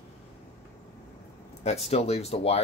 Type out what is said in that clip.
That still leaves the wire.